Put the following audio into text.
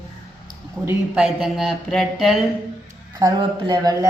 குருவி பைத்தங்காய் பிரட்டல், கருவேப்பிலை வெள்ளை.